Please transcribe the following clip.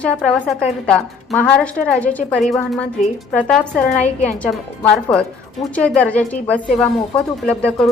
प्रवासाकरिता महाराष्ट्र राज्याचे परिवहन मंत्री प्रताप सरनाईक यांच्या मार्फत उच्च दर्जाची बससेवा मोफत उपलब्ध करून.